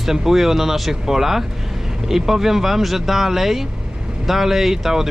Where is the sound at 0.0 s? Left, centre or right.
Centre.